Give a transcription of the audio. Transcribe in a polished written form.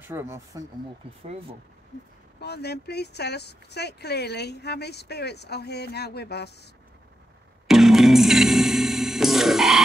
Room, I think I'm walking through them all. Go on then, please tell us, say it clearly, how many spirits are here now with us?